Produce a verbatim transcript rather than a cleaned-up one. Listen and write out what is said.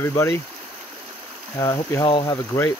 Everybody. I uh, hope you all have a great